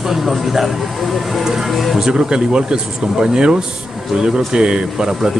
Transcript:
Inolvidable. Pues yo creo que al igual que sus compañeros, pues yo creo que para platicar.